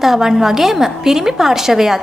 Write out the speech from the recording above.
කාන්තාවන් වගේම පිරිමි පාර්ශවයත්.